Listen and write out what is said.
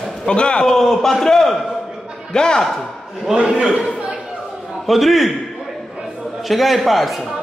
Ô, gato! Ô, patrão! Gato! Rodrigo! Rodrigo! Chega aí, parça.